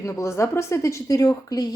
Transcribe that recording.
Було запросити чотирьох клієнтів.